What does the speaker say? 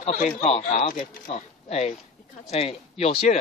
OK，好，好，OK，哦，有些人。